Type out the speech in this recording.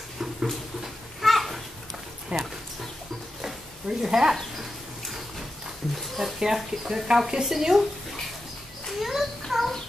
Hat. Where's your hat? That cow kissing you?